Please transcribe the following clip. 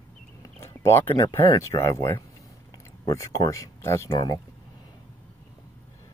Blocking their parents' driveway, which of course, that's normal.